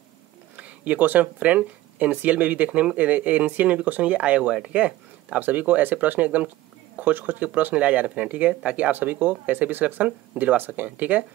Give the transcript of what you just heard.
ये question friend NCL में भी देखने में, NCL में भी क्वेश्चन ये आया हुआ है, ठीक है। तो आप सभी को ऐसे प्रश्न एकदम खोज खोज के प्रश्न लाए जा रहे हैं फ्रेंड, ठीक है, ताकि आप सभी को कैसे भी सिलेक्शन दिलवा सकें, ठीक है।